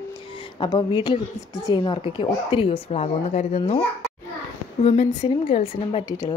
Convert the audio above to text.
അപ്പോൾ വീട്ടിലിരുന്ന് സ്റ്റിച്ച് ചെയ്യുന്നവർക്കൊക്കെ ഒത്തിരി യൂസ്ഫുൾ ആകുമെന്ന് കരുതുന്നു. വുമൻസിനും ഗേൾസിനും പറ്റിയിട്ടുള്ള.